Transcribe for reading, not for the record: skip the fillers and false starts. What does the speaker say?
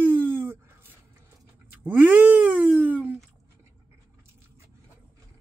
Woo!